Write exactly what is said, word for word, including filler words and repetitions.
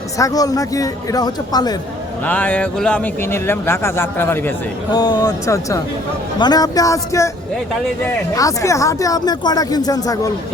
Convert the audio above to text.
ছাগল নাকি এটা হচ্ছে পালের? না, এগুলো আমি কিনে নিলাম ঢাকা যাত্রাবাড়ি বেচে। ও আচ্ছা আচ্ছা, মানে আপনি আজকে এই তাহলে যে আজকে হাটে আপনি কয়টা কিনছেন ছাগল?